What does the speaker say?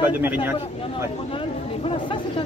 De Mérignac. Il y en a en Rhône-Alpes, mais voilà, ça c'est un